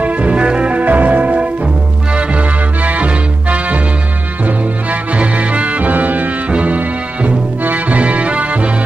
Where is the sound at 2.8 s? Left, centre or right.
Right.